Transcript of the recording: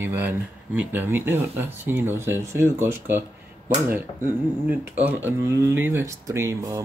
Päivän mitään videota. Siinä on sen syy, koska mä olen nyt alan live.